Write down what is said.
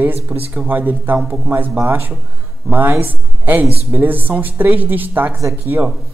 Por isso que o ROI dele tá um pouco mais baixo, mas é isso, beleza? São os três destaques aqui, ó.